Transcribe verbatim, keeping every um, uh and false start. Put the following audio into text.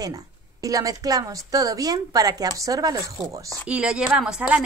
Y lo mezclamos todo bien para que absorba los jugos. Y lo llevamos a la